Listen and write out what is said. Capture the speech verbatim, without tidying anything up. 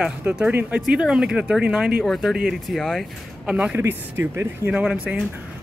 Yeah, the thirty, it's either I'm gonna get a thirty ninety or a thirty eighty Ti. I'm not gonna be stupid, you know what I'm saying?